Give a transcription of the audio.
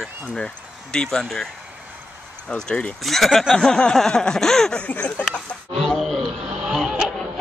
Under. Deep under. That was dirty.